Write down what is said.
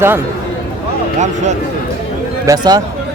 চান? বেচা?